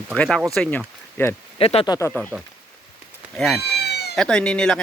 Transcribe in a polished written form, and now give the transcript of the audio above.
Pakita ko sa inyo. Yan. Ito, to, to, to, to. Ayan. Ito, hindi nila.